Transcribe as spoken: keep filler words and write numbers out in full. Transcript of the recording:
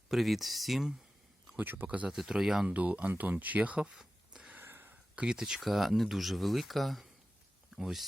Привіт всім! Хочу показати троянду Антон Чехов. Квіточка не дуже велика. Ось.